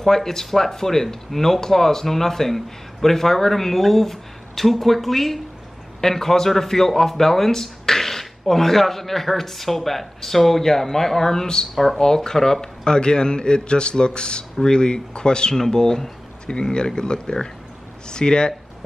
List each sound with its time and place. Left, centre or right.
0.0 s a man's voice: centre
11.7 s a man's voice: centre
12.0 s a man's voice: centre
12.8 s a man's voice: left
15.5 s a man's voice: centre